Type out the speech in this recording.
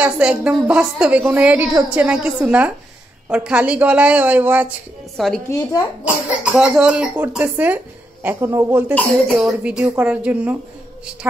আছে একদম বাস্তবে, কোনো এডিট হচ্ছে না, কিছু না। ওর খালি গলায় ওই ওয়াচ, সরি কি এটা, গজল করতেছে। এখন ও বলতেছে যে ওর ভিডিও করার জন্য।